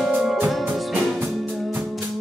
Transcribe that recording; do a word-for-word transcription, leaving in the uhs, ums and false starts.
And I just wanna know.